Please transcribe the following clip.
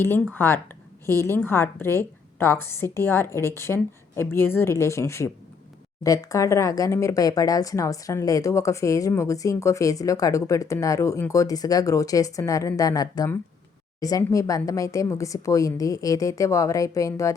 Healing heart, healing heartbreak, toxicity or addiction, abusive relationship. Death card రాగానే మీరు భయపడాల్సిన అవసరం లేదు. ఒక ఫేజ్ ముగిసి ఇంకో ఫేజ్లోకి అడుగు పెడుతున్నారు, ఇంకో దిశగా గ్రో చేస్తున్నారని దాని అర్థం. ప్రజెంట్ మీ బంధం అయితే ముగిసిపోయింది. ఏదైతే ఓవర్ అయిపోయిందో అది.